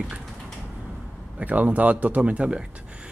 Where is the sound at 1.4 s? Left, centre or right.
Right.